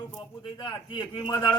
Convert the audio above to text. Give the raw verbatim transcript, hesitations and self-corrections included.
ટોપું થઈ જાય. આજથી એકવીમાં દાડા.